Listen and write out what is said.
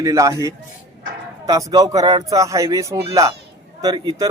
आहे. तासगाव कराडचा हायवे सोडला तर इतर.